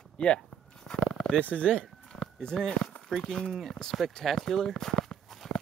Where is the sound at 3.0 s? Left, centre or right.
Centre.